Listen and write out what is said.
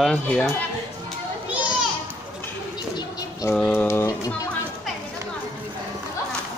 Ya.